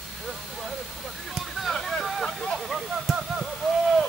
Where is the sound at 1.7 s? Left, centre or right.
Centre.